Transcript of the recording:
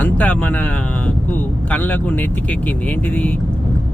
అంతా మనకు కళ్ళకు నెత్తికెక్కింది. ఏంటిది?